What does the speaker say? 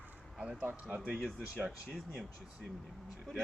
Але так, то А ти їздиш як? 6 днів чи 7 днів? Чи 5?